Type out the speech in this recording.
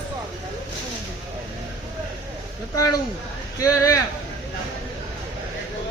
91, 13 1.